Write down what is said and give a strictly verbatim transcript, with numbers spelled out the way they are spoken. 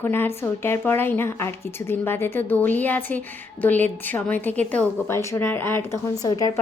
এখন আর সোয়েটার পরাই না। আর কিছুদিন বাদে তো দোলই আছে, দোলের সময় থেকে তো গোপাল সোনার আর তখন সোয়েটার।